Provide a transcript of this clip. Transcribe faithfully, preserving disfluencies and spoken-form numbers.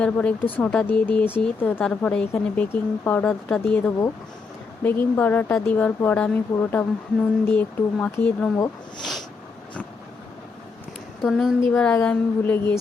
তারপরে একটু সোঁটা দিয়ে দিয়েছি। তো তারপরে এখানে বেকিং পাউডারটা দিয়ে দেবো। বেকিং পাউডারটা দেওয়ার পর আমি পুরোটা নুন দিয়ে একটু মাখিয়ে নেবো। তো নুন দেওয়ার আগে আমি ভুলে গিয়েছি।